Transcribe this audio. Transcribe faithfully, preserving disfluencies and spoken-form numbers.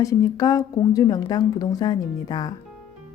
안녕하십니까? 공주명당 부동산입니다.